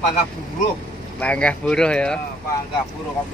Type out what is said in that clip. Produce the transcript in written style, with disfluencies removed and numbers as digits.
Panggah buruh. Panggah buruh ya. Panggah buruh kok.